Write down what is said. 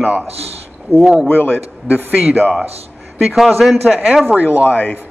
Us, or will it defeat us? Because into every life